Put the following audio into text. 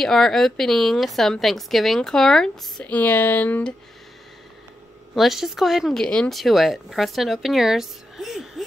We are opening some Thanksgiving cards, and let's just go ahead and get into it. Preston, open yours.